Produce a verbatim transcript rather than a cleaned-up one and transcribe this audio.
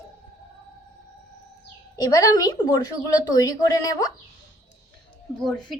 এবার আমি বরফিগুলো তৈরি করে নেব। বরফি।